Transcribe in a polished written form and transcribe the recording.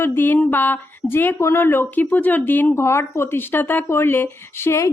দিন বা যে কোনো লক্ষ্মী পুজোর দিন ঘট প্রতিষ্ঠাতা করলে সেই